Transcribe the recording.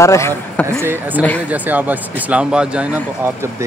ऐसे ऐसे लग रहा है जैसे आप इस्लामाबाद जाए ना, तो आप जब।